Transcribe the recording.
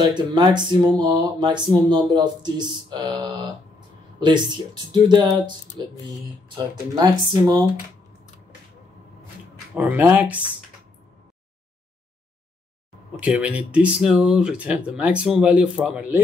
The maximum number of this list here. To do that, let me type the maximum or max. Okay, we need this node, return the maximum value from our list.